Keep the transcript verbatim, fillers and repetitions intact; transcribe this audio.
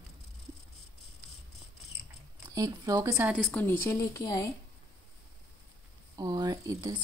एक फ्लो के साथ इसको नीचे लेके आए और इधर।